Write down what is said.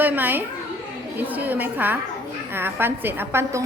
ด้วยไหม มีชื่อไหมคะ ปั้นเสร็จอ่ะปั้นตรง